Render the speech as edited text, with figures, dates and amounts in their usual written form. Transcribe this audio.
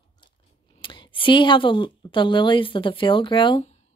See how the lilies of the field grow?